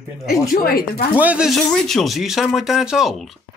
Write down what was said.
Enjoy the Werther's Originals. Are you saying my dad's old?